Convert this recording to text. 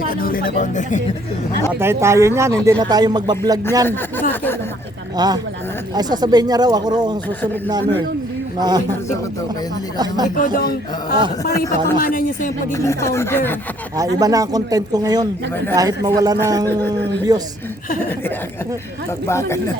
Kanuli na founder. Patay tayo niyan, hindi na tayo magbablog niyan. Bakit? Ay sasabihin niya raw, ako raw ang susunod na ano eh. Na, Sa ko to, kaya hindi ka naman. Ikaw daw ang, parang ipapamana niya sa yung pagiging founder. Iba na ang content ko ngayon. Kahit mawala ng views. Bakbakan na.